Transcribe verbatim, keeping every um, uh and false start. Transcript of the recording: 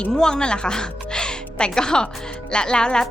ม่วงนั่นแหละค่ะ แต่ก็แล้วแล้วแล้ว